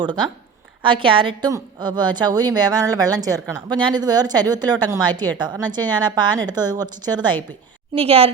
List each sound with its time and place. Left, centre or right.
0.8 s a woman's voice: centre